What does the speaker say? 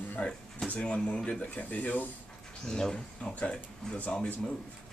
Alright, is anyone wounded that can't be healed? Nope. Okay, the zombies move.